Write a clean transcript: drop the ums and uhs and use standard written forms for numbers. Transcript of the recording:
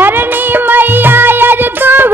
धरनी मैया आज तो।